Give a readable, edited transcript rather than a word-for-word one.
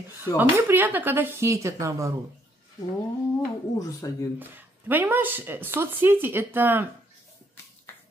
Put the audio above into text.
Все. А мне приятно, когда хейтят наоборот. О, ужас один. Ты понимаешь, соцсети это.